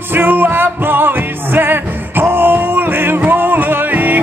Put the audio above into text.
You eyeball, he said, holy roller, he